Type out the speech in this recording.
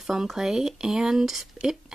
Foam clay, and it